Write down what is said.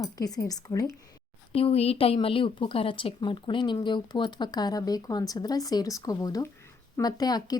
ಅಕ್ಕಿ ಸೇರಿಸ್ಕೊಳ್ಳಿ. ನೀವು ಈ ಟೈಮಲ್ಲಿ ಉಪ್ಪು ಖಾರ ಚೆಕ್ ಮಾಡ್ಕೊಳ್ಳಿ. ನಿಮಗೆ ಉಪ್ಪು ಅಥವಾ ಖಾರ ಬೇಕು ಅನಿಸಿದ್ರೆ ಸೇರಿಸ್ಕೋಬೋದು. ಮತ್ತು ಅಕ್ಕಿ.